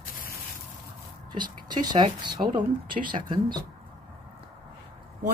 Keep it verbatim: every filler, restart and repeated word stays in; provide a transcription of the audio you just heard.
Just two secs, hold on, two seconds. Why